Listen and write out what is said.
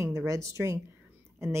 The red string, and they